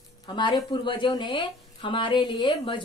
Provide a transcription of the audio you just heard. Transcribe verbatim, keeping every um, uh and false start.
हमारे पूर्वजों ने हमारे लिए।